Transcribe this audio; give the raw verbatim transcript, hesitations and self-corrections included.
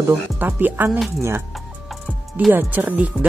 Bodoh, tapi anehnya dia cerdik.